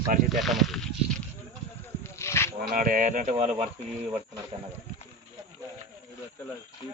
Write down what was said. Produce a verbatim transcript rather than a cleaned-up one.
పరిస్థితి ఎట్లా మాకు? ఒకనాడు వేయాలంటే వాళ్ళు వర్క్ పడుతున్నారు కన్నా.